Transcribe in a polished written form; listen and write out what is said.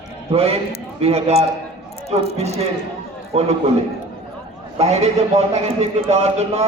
Throw-in 2024-এর অনুকূলে। বাইরে যে বলটা গেছে একটু দেওয়ার জন্য।